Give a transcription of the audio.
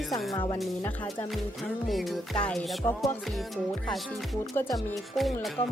สั่งมาวันนี้นะคะ จะมีทั้งหมูไก่แล้วก็พวกซีฟู้ดค่ะซีฟู้ดก็จะมีกุ้งแล้วก็